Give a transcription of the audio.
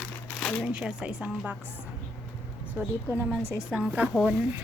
Ayun siya sa isang box. So dito naman sa isang kahon.